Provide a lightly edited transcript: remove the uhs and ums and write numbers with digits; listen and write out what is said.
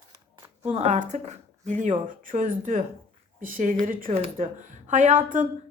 Bunu artık biliyor, çözdü. Bir şeyleri çözdü. Hayatın